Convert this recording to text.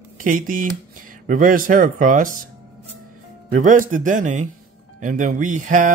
Katie, Reverse Heracross, Reverse Dedenne, and then we have